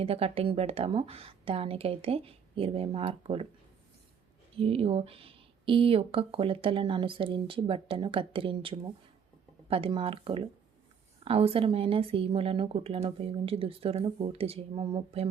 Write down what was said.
మీద కటింగ్ పెడతామో దానికైతే 20 మార్కులు. ఈ యొక్క కొలతలను అనుసరించి బట్టను కత్తిరించుము, 10 మార్కులు. అవసరమైన సీములను కుట్లను ఉపయోగించి దుస్తులను పూర్తి చేయము, 30.